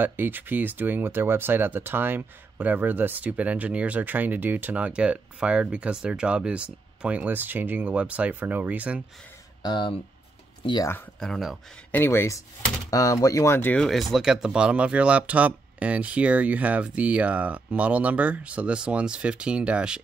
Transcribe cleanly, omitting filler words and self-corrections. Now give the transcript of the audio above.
HP is doing with their website at the time, whatever the stupid engineers are trying to do to not get fired because their job is pointless, changing the website for no reason. Yeah, I don't know. Anyways, what you want to do is look at the bottom of your laptop, and here you have the model number. So this one's 15-